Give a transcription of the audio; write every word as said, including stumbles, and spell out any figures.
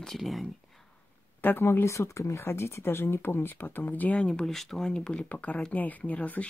Ли они. Так могли сутками ходить и даже не помнить потом, где они были, что они были, пока родня их не разыщет.